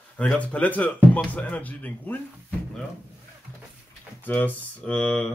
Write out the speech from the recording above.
Eine ganze Palette Monster Energy, den grün. Ja. Das